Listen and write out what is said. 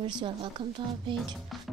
You are welcome to our page.